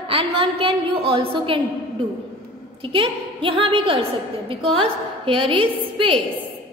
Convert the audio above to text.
And one can you also can do. ठीक है, यहाँ भी कर सकते हो because here is space.